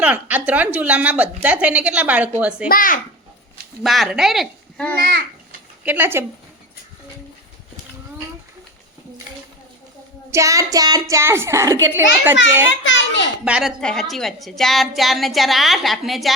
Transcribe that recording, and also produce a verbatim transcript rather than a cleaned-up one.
ત્રણ. આ ત્રણ ઝૂલામાં બધા થઈને કેટલા બાળકો હશે? બાર. બાર ડાયરેક્ટ? ના. કેટલા છે? ચાર ચાર ચાર ચાર કેટલી વખત છે? બાર જ થાય, સાચી વાત છે. ચાર ચાર ને ચાર આઠ, આઠ ને ચાર.